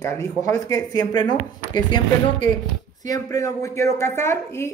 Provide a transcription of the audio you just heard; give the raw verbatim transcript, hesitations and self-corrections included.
Le dijo, ¿sabes qué? Siempre no, que siempre no, que siempre no me quiero casar y